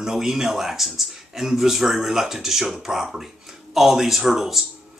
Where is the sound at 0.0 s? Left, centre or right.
Centre.